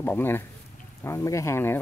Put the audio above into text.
Bọng này nè. Đó, mấy cái hang này.